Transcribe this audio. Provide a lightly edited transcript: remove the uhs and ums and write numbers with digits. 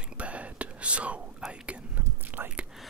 Bad, so I can like.